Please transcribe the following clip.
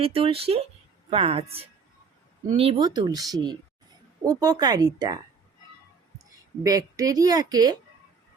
তুলসী। 5. নিবু তুলসী। উপকারিতা: ব্যাকটেরিয়াকে।